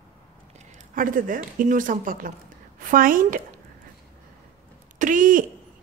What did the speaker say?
அடுத்தது இன்னொரு சம் பார்க்கலாம். Find 3.